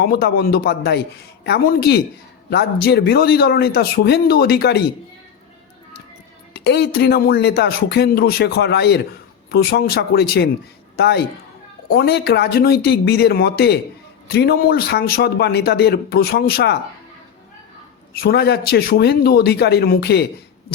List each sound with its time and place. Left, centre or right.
0.0 s speech: left
6.5 s speech: left
18.1 s speech: left